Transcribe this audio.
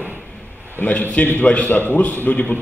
Значит, 72 часа курс, люди будут.